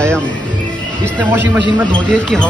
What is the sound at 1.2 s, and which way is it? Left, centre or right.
Speech, centre.